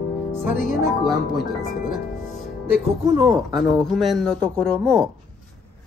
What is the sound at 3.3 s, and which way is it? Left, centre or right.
A man's voice, centre.